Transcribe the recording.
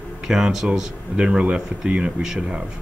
Cancels, and then we're left with the unit we should have.